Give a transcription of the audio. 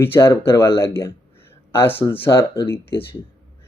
વિચાર કરવા લાગ્યા, આ સંસાર અનિત્ય છે.